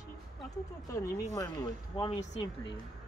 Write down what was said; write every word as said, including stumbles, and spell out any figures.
Și atât, atât, nimic mai mult. Oameni simpli.